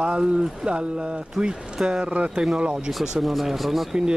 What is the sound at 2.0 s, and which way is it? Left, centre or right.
Speech, right.